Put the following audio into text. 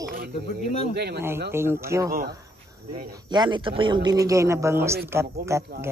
Ay, thank you. Yan, ito po yung binigay na bangus kat-kat.